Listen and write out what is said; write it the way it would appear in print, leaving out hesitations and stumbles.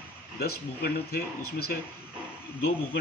10 भूखंड थे, उसमें से 2 भूखंड।